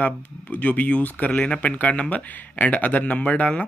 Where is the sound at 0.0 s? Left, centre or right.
Left.